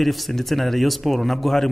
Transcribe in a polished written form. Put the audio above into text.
FC ndetse na Rayon Sport nabwo hari.